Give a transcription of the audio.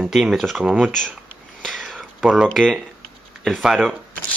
Centímetros como mucho, por lo que el faro